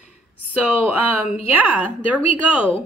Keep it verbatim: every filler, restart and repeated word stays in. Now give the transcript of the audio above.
So, um, yeah, there we go.